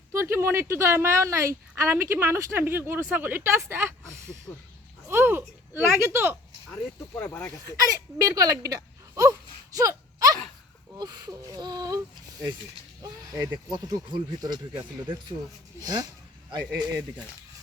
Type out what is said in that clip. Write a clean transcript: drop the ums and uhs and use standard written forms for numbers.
তোর কি মনে একটু দয়া মায়াও নাই? আর আমি কি মানুষ না? আমি কি গরু ছাগল? একটু আস্তে আহ। আর চুপ কর। ও লাগে তো। আরে একটু পরে বাড়া গেছে। আরে বের করা লাগবি না। ও সর। আহ! উফ, ও। এই যে, এই দেখ কতটুকু হুল ভিতরে ঢুকে আছিল দেখছো? হ্যাঁ, এদিকে আয়।